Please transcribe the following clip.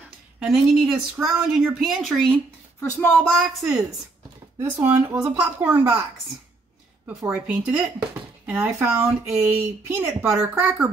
And then you need to scrounge in your pantry for small boxes. This one was a popcorn box before I painted it. And I found a peanut butter cracker.